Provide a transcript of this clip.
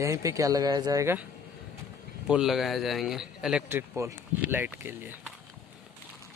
यहीं पे क्या लगाया जाएगा, पोल लगाए जाएंगे, electric pole light के लिए।